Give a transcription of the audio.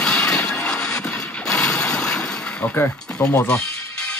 Ok, top 1 rồi.